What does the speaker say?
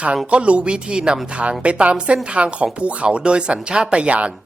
คังก็รู้วิธีนำทางไปตามเส้นทางของภูเขาโดยสัญชาตญาณ